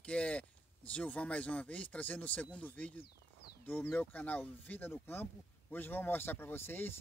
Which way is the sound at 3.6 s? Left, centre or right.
Left.